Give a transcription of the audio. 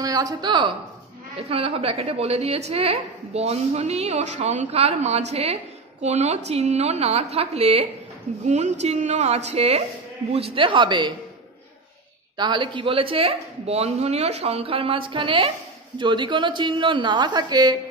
মনে আছে তো? এখানে দেখো ব্র্যাকেটে বলে দিয়েছে, বন্ধনী ও সংখ্যার মাঝে কোনো চিহ্ন না থাকলে গুণ চিহ্ন আছে বুঝতে হবে। তাহলে কি বলেছে? বন্ধনী ও সংখ্যার মাঝখানে যদি কোনো চিহ্ন না থাকে।